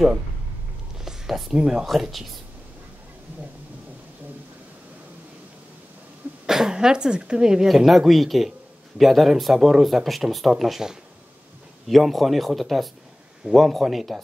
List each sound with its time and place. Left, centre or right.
0.9 s a sound: centre
1.6 s a woman's voice: centre
6.4 s a woman's voice: centre